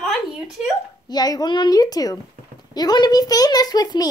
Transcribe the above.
On YouTube? Yeah, you're going on YouTube. You're going to be famous with me.